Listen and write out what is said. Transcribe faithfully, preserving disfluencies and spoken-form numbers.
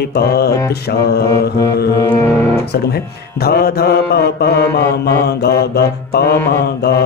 पातशाह। सरगम है धा धा पा पा मा मा गा गा पा मा गा।